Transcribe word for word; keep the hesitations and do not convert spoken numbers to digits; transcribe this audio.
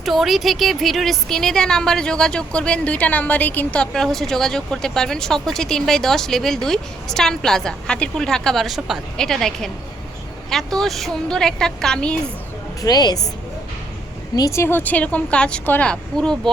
Story থেকে ভিডিওর স্ক্রিনে দেওয়া নাম্বারে যোগাযোগ করবেন। দুইটা নাম্বারেই কিন্তু আপনারা হচ্ছে যোগাযোগ করতে পারবেন। সব হচ্ছে তিন বাই দশ, লেভেল দুই, ইস্টার্ন প্লাজা, হাতিরপুল, ঢাকা বারোশো পাঁচ। এটা দেখেন, এত সুন্দর একটা কামিজ ড্রেস, নিচে হচ্ছে এরকম কাজ করা, পুরো।